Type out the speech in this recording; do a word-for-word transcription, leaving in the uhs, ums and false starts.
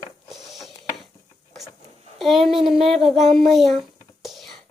Öğretmenim merhaba, ben Maya.